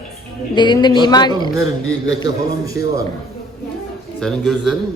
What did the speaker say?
Derinde mimar Bak bakalım Derin, bir leke falan bir şey var mı? Senin gözlerin.